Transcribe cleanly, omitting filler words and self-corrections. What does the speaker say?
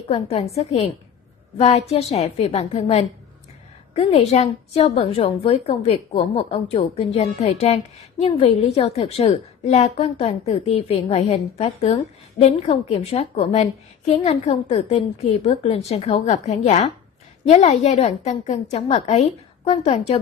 Quang Toàn xuất hiện và chia sẻ về bản thân mình. Cứ nghĩ rằng do bận rộn với công việc của một ông chủ kinh doanh thời trang, nhưng vì lý do thực sự là Quang Toàn tự ti về ngoại hình, phát tướng đến không kiểm soát của mình, khiến anh không tự tin khi bước lên sân khấu gặp khán giả. Nhớ lại giai đoạn tăng cân chóng mặt ấy, Quang Toàn cho.